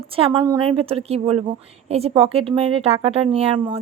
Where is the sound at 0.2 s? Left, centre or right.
Centre.